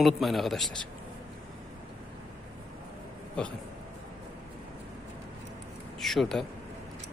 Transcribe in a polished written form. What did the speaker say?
Unutmayın arkadaşlar. Bakın. Şurada.